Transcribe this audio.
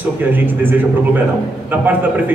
É o que a gente deseja para Blumenau. Da parte da Prefeitura.